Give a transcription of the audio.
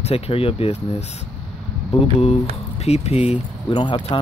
Take care of your business. Boo-boo, pee-pee. We don't have time.